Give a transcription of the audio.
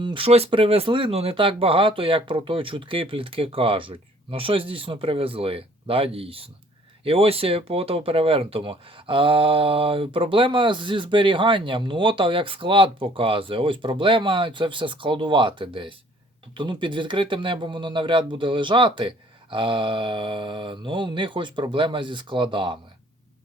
Щось привезли, ну не так багато, як про то чутки і плітки кажуть. Ну, щось дійсно привезли, да, дійсно. І ось по того перевернутому. Проблема зі зберіганням, ну от як склад показує. Ось проблема це все складувати десь. Тобто, ну, під відкритим небом воно навряд буде лежати, ну, в них ось проблема зі складами.